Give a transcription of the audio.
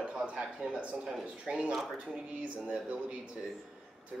Contact him at some time. There's training opportunities and the ability to